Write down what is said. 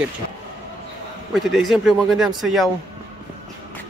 Uite, de exemplu, eu mă gândeam să iau.